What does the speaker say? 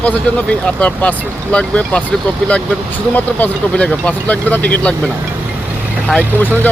পাসের জন্য আপনার পাসপোর্ট লাগবে, পাসপোর্ট কপি লাগবে, শুধুমাত্র পাসপোর্ট কপি লাগবে, পাসপোর্ট লাগবে না, টিকিট লাগবে না। হাই কমিশনে।